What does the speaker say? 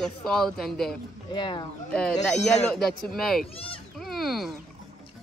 The salt and the that yellow, the turmeric.